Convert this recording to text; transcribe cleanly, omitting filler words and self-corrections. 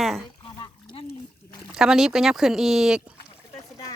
ถ้ามันรีบก็ยับขึ้นอีก ก็สิได้